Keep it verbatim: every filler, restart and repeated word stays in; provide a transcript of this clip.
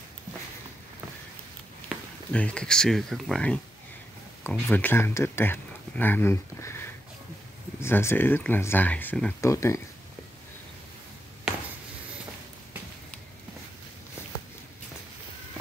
Đây các sư các bãi có vườn lan rất đẹp, lan ra rễ rất là dài, rất là tốt đấy.